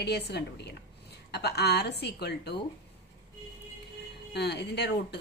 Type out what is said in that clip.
Radius കണ്ടുപിടിക്കണം. അപ്പോൾ R is equal to ഇതിന്റെ റൂട്ട്.